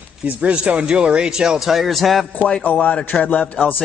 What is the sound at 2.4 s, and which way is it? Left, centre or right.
Speech, centre.